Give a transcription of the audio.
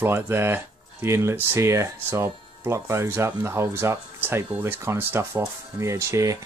Light there, the inlets here, so I'll block those up and the holes up, tape all this kind of stuff off and the edge here.